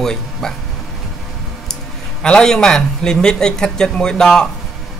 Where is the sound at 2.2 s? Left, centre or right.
Centre.